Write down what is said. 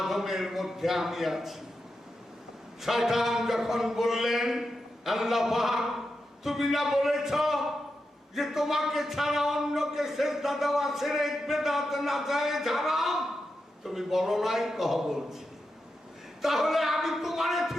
আদমের মধ্যে আমি আছি। শয়তান যখন বললেন, আল্লাহ পাক তুমি না বলেছ যে তোমাকে ছাড়া অন্যকে সেজদা দেওয়া শিরক, বেদাত, নাজায়েজ, হারাম, তুমি বলো নাই? কহ বলছি। তাহলে আমি তোমারে।